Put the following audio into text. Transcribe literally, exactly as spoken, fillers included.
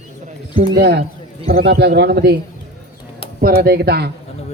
सुंदर परत आपल्या ग्राउंडमध्ये परत एकदा.